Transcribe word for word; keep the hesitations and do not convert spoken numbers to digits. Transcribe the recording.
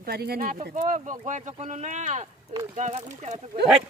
Paringan.